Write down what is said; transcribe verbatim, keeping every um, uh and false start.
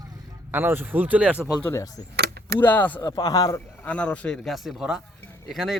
আনারস ফুল চলে আসছে, ফল চলে আসছে, পুরা পাহাড় আনারসের গাছে ভরা এখানে।